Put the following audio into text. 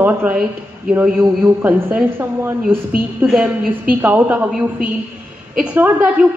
Not right, you consult someone, you speak to them, you speak out how you feel. It's not that you